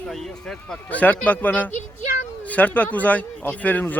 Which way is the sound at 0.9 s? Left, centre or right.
Left.